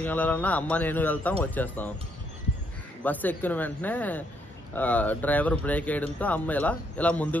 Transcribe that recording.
వెళ్ళాలన్నా అమ్మ నేను వెళ్తాం, వచ్చేస్తాం. బస్సు ఎక్కిన వెంటనే డ్రైవర్ బ్రేక్ వేయడంతో అమ్మ ఇలా ఇలా ముందుకు.